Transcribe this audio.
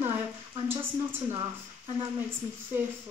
No, I'm just not enough, and that makes me fearful.